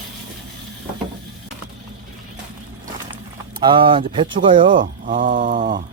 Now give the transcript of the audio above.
아, 이제 배추가요.